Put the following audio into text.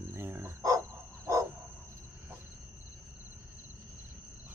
There.